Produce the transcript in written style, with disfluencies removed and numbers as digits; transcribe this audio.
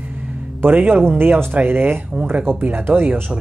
Por ello algún día os traeré un recopilatorio sobre